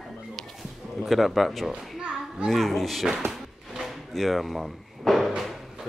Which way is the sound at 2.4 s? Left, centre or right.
Centre.